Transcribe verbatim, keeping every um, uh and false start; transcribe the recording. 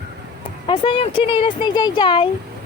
Asan yung tsinelas ni Jai Jai?